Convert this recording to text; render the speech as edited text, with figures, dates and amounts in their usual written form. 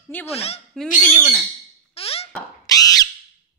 নিব না, মিমিকে নিব না।